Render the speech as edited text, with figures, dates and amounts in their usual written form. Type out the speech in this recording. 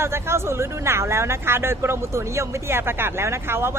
เราจะเข้าสู่ฤดูหนาวแล้วนะคะ โดยกรมอุตุนิยมวิทยาประกาศแล้วนะคะว่า